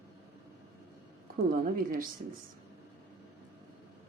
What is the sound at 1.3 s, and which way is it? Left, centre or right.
Speech, right.